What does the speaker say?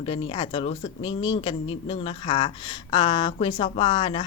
เดือนนี้อาจจะรู้สึกนิ่ง ๆ กันนิดนึงนะคะQueen of Wands นะ